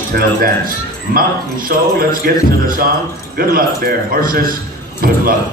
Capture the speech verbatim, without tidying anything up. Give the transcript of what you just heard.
Tail dance. Mountain Soul, let's get to the song. Good luck there, horses. Good luck.